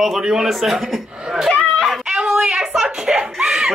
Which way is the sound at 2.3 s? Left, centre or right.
Centre.